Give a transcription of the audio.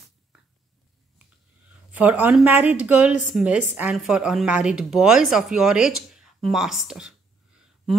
For unmarried girls, Miss, and for unmarried boys of your age, Master.